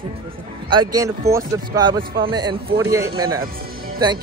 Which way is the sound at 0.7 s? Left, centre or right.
Centre.